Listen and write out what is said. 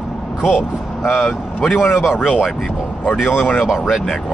Cool. What do you want to know about real white people? Or do you only want to know about redneck